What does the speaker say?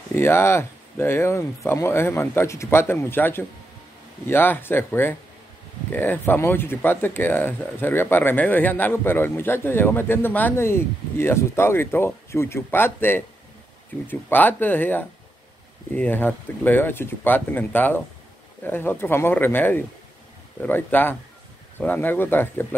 Y ya le dieron famoso ese mantado chuchupate al muchacho, y ya se fue. Que es famoso chuchupate que servía para remedio, decían algo, pero el muchacho llegó metiendo mano y asustado gritó, chuchupate, chuchupate, decía. Y le dieron el chuchupate mentado. Es otro famoso remedio, pero ahí está. Son anécdotas que